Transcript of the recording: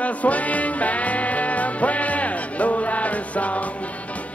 A swing band playing that old Irish song.